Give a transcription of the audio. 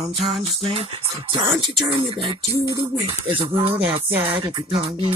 Don't you turn your back to the wind. There's a world outside of the.